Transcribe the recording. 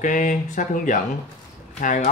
Cái sách hướng dẫn, hai.